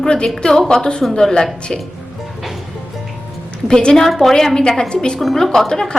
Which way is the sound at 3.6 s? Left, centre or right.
Left.